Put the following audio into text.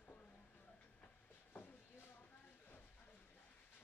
でも理由がわからんけど、あるんじゃない？